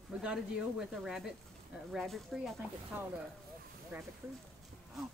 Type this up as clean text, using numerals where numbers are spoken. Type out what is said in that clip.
We got a deal with a rabbitry. I think it's called a rabbitry.